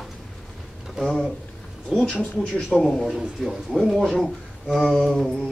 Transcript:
В лучшем случае что мы можем сделать? Мы можем